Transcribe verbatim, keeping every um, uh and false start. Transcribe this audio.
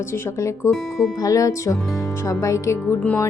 করছি সকালে খুব খুব ভালো আছো। সবাইকে গুড মর্নিং।